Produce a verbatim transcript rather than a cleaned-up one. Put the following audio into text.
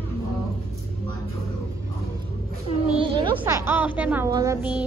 Me, it looks like all of them are wallabies.